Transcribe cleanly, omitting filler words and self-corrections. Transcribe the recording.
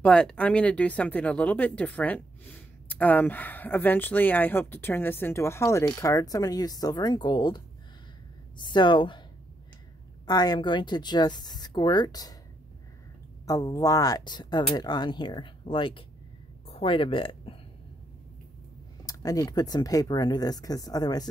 But I'm going to do something a little bit different. Eventually, I hope to turn this into a holiday card, so I'm going to use silver and gold. So I am going to just squirt a lot of it on here, like quite a bit. I need to put some paper under this because otherwise